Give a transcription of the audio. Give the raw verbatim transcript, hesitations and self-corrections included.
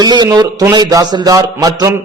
வில்லியனூர் துணை தாசில்தார் மற்றும்.